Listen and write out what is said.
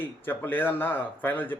చెప్పలేదన్నా final.